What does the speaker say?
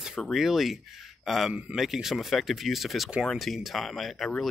For really making some effective use of his quarantine time. I really